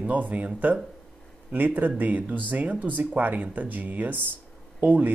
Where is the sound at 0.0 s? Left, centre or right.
Right.